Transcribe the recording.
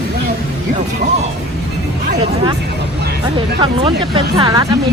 You're tall. เห็นไหมคะเราเห็นฝั่งนู้นจะเป็นสหรัฐอเมริ